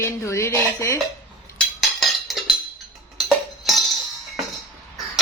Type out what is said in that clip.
นถูดีๆสิ